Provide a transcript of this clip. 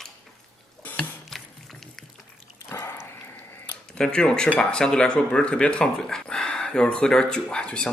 但这种吃法相对来说不是特别烫嘴啊，要是喝点酒啊，就相。